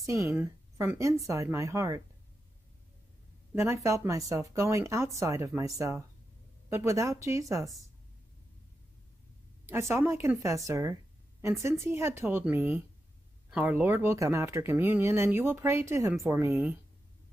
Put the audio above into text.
Seen from inside my heart. Then I felt myself going outside of myself, but without Jesus. I saw my confessor, and since he had told me, "Our Lord will come after communion, and you will pray to him for me."